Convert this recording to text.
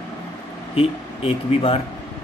ही एक भी बार।